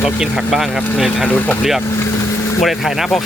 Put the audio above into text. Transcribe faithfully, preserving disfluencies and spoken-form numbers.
เรากินผักบ้างครับนี่อันดูผมเลือก โมเดลถ่ายหน้าพ่อ